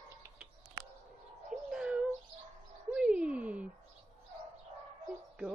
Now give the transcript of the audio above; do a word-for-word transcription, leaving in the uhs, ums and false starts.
Hello. Wee. Go.